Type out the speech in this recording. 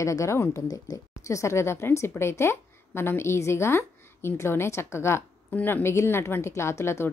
దగ్గర ఉంటుంది. చూసారు కదా ఫ్రెండ్స్, ఇప్పుడైతే మనం ఈజీగా ఇంట్లోనే చక్కగా ఉన్న మిగిలినటువంటి క్లాతులతో.